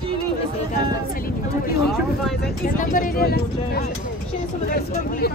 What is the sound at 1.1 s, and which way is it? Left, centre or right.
Speech, left.